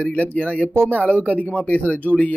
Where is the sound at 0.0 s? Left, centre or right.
Left.